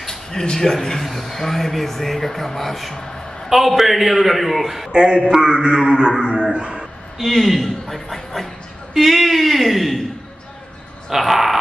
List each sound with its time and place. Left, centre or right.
0.0 s a sound: centre
1.0 s a man's voice: centre
2.9 s a sound: left
3.4 s a man's voice: centre
4.9 s a sound: right
6.5 s speech: right
7.2 s speech: centre
8.9 s a man's voice: centre
11.1 s a man's voice: centre